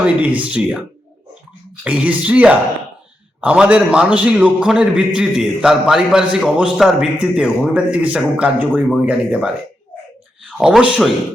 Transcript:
এটি হিস্ট্রিয়া। এই হিস্ট্রিয়া আমাদের মানসিক লক্ষণের ভিত্তিতে, তার পারিপার্শ্বিক অবস্থার ভিত্তিতে হোমিওপ্যাথি চিকিৎসা খুব কার্যকরী ভূমিকা নিতে পারে। অবশ্যই।